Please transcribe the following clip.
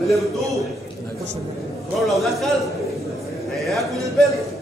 اللي بتدور. التراب لو دخل هياكل البلية.